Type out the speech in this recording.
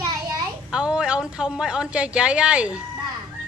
អូយអូនធំហើយអូនចេះនិយាយហើយ។ បាទ។